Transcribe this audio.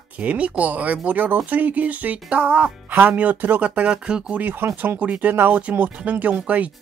개미굴 무료로 즐길 수 있다 하며 들어갔다가 그 굴이 황천굴이 돼 나오지 못하는 경우가 있죠.